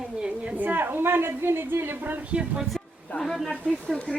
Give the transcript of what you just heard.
Ні, ні, це у мене 2 неділі бронхіт, бо це народна артистка України.